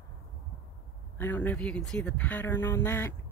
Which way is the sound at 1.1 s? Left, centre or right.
Centre.